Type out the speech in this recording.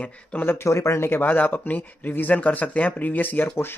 तो मतलब थ्योरी पढ़ने के बाद आप अपनी रिवीजन कर सकते हैं previous year question.